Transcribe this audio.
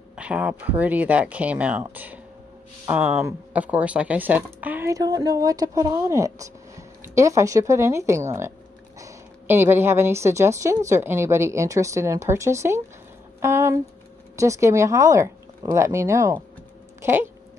How pretty that came out. Of course, like I said, I don't know what to put on it, if I should put anything on it. Anybody have any suggestions or anybody interested in purchasing? Just give me a holler. Let me know. Okay?